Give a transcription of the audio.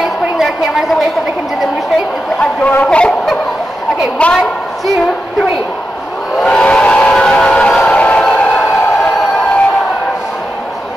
Putting their cameras away so they can do the moosh face. It's adorable. Okay, 1, 2, 3.